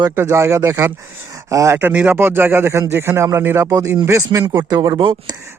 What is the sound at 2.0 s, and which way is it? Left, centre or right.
A man's voice, right.